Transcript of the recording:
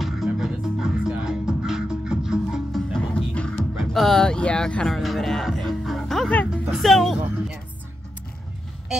Remember this guy? That monkey? Red one? Yeah, I kind of remember that. Okay. So, yes.